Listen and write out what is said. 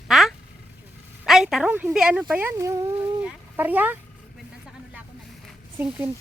Ha? Ay, tarong. Hindi, ano pa yan? Yung parya. 50 sa kanula ko na. 50.